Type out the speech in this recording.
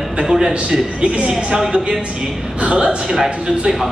能够认识，一个行销，一个编辑，合起来就是最好的。